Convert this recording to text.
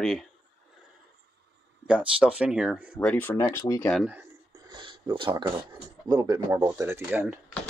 Got stuff in here ready for next weekend. We'll talk a little bit more about that at the end.